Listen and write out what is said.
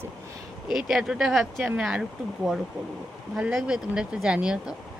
এই ট্যাটুটা ভাবছি আমি আর একটু বড় করবো, ভালো লাগবে? তোমরা একটু জানিও তো।